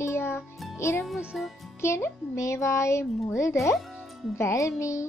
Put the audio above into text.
ඉරමුසු කියන මේවායේ මුල්ද වැල්මී.